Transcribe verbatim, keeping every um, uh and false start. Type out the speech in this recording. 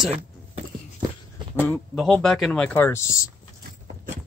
To the whole back end of my car is